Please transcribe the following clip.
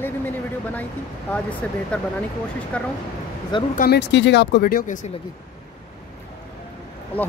भी मैंने वीडियो बनाई थी, आज इससे बेहतर बनाने की कोशिश कर रहा हूँ। ज़रूर कमेंट्स कीजिएगा आपको वीडियो कैसी लगी।